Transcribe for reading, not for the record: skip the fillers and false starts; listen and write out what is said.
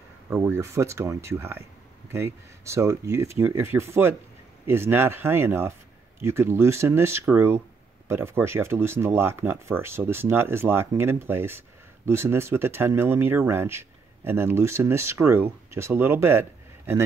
or where your foot's going too high. Okay, so if your foot is not high enough, you could loosen this screw, but of course you have to loosen the lock nut first. So this nut is locking it in place. Loosen this with a 10 millimeter wrench, and then loosen this screw just a little bit, and then